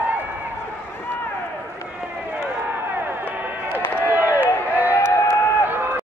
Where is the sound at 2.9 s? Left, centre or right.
Right.